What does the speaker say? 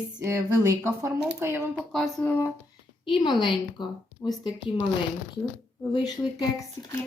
Велика формовка, я вам показувала, і маленька. Ось такі маленькі вийшли кексики.